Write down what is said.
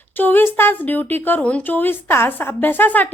24 तास ड्युटी करून 24 तास अभ्यासासाठी.